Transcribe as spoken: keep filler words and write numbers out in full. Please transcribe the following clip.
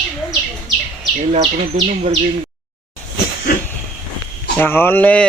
এখন।